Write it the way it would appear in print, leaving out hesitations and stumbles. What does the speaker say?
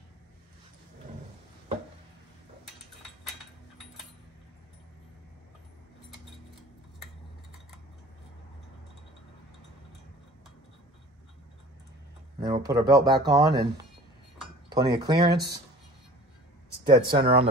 And then we'll put our belt back on, and plenty of clearance. It's dead center on the